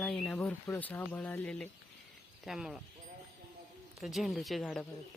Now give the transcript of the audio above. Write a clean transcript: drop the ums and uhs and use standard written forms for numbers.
आहे ना, भरपूर असं आभाळ आलेले, त्यामुळं. तर झेंडूचे झाडं बघा.